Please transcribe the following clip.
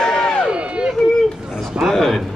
That's good.